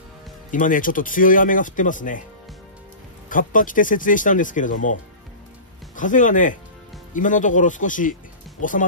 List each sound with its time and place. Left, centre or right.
0.5 s speech: left
3.3 s speech: left
5.9 s speech: left